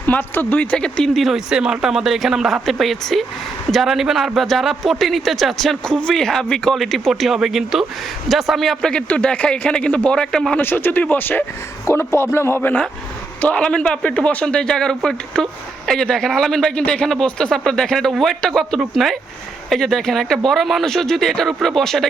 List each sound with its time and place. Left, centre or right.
0.0 s speech: left
0.7 s a man's voice: centre
1.1 s speech: centre
1.5 s speech: centre
9.0 s speech: left
10.6 s speech: left
11.9 s speech: left
13.4 s a man's voice: centre